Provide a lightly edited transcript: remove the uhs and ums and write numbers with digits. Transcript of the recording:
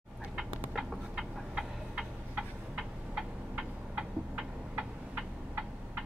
(no speech)